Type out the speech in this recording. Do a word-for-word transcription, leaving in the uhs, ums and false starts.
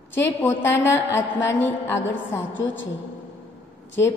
જે પોતાના આત્માની આગળ સાચો છે, જે.